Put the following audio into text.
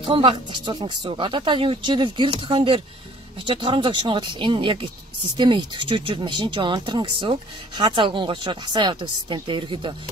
Тун бага зарцуулна гэсэн үг. Одоо та юу жишээлбэл гэрэл дохион дээр очиод торомзоо гიშгэн гол энэ яг системээ идэвхжүүлжүүл машин чинь унтарна гэсэн үг. Хаазаа өгөн гол шууд асаа явдаг системтэй ерөнхийдөө.